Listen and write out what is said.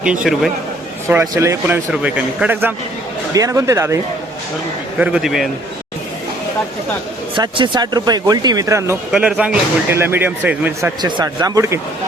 81 रुपये, 1600ला 19 रुपये कमी. कडक जाम. बियाणं कोणते दादा हे? घरगुती बियाणं. 760 रुपये गोल्टी मित्रांनो. कलर चांगला आहे गोल्टीला, मीडियम साईज मध्ये 760. जांबुडके.